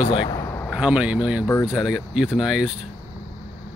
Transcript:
Was like how many million birds had to get euthanized.